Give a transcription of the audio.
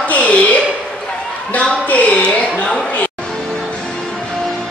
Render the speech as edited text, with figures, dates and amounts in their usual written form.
กี น้องกี น้องกี